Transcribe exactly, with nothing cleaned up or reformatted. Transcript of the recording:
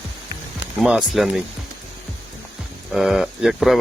Масляний. Е, як правило,